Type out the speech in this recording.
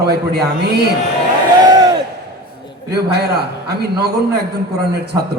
সবাই পড়ি আমিন। প্রিয় ভাইয়েরা, আমি নগণ্য একজন কোরআনের ছাত্র।